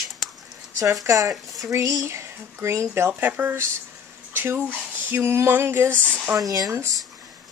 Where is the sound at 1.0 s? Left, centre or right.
Right.